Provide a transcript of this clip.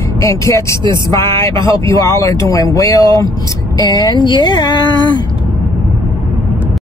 And catch this vibe. I hope you all are doing well. And yeah.